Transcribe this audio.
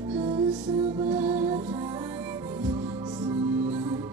Kesabaran.